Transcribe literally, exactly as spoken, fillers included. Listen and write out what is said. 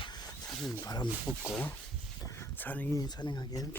산에는 바람이 붙고 산행이 산행하기에는.